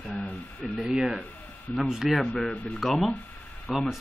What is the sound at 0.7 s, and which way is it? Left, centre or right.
Speech, centre.